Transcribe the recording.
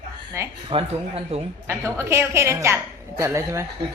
ไหน ขวัญถุงขวัญถุง ขวัญถุงโอเค โอเค เดี๋ยวจัด จัดเลยใช่ไหม